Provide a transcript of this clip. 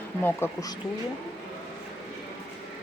Мока куштує.